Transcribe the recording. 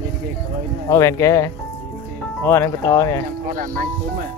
អូ មែនគេអូអាហ្នឹងបន្តនេះ ថតអាណាញ់ធំ។